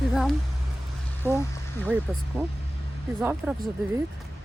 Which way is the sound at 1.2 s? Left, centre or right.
Centre.